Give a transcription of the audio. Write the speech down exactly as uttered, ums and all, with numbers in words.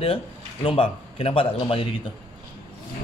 Gelombang. Okay, nampak tak gelombang jadi gitu?